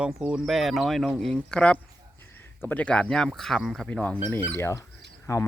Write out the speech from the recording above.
องพูนแบ้น้อยน้องอิงครับ กับบรรยากาศยามค่ำครับพี่น้องมื้อนี้เดี๋ยวเฮา